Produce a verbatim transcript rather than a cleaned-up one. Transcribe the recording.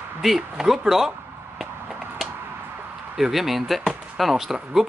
Di GoPro e ovviamente la nostra GoPro.